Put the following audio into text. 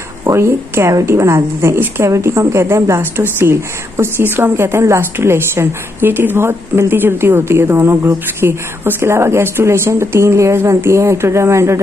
और ये कैविटी बना देते हैं। इस कैविटी को हम कहते हैं ब्लास्टोसील। उस चीज़ को हम कहते हैं ब्लास्टुलेशन। ये चीज़ बहुत मिलती जुलती होती है दोनों ग्रुप्स की। उसके अलावा गैस्ट्रुलेशन तो 3 लेयर्स बनती है, एक्टोडर्म, एंडोडर्म।